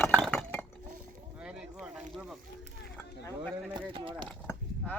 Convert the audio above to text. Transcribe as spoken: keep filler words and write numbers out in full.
Very good, ಹಂಗೆ ಬೀಳ್ಬೇಕು. ನೋಡ.